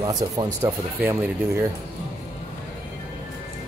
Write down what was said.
Lots of fun stuff for the family to do here.